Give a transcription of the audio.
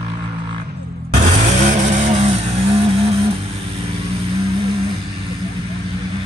(no speech)